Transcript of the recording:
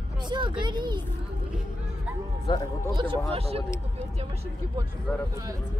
Все, гори. Готовте багато води. Купил, тебе машинки больше Зараз нравятся.